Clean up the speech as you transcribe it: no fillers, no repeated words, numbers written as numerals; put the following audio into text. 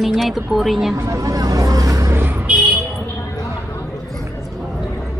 Ininya itu purinya.